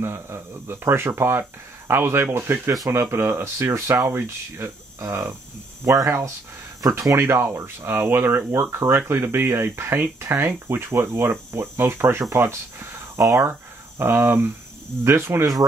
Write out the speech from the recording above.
The pressure pot, I was able to pick this one up at a Sears salvage warehouse for $20. Whether it worked correctly to be a paint tank, which what most pressure pots are, this one is.